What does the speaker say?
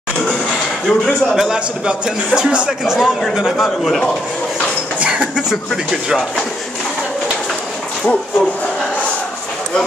That lasted about 2 seconds longer than I thought it would have. It's a pretty good drop.